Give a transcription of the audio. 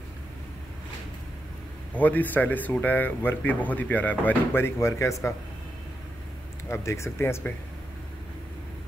बहुत ही stylish suit है, work भी बहुत ही प्यारा है, बारीक बारीक वर्क है इसका, आप देख सकते हैं इस पर।